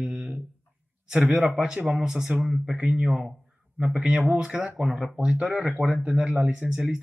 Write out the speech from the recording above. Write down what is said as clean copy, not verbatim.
servidor Apache. Vamos a hacer una pequeña búsqueda con los repositorios. Recuerden tener la licencia lista.